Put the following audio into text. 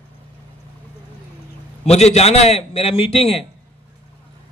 मुझे जाना है, मेरा मीटिंग है।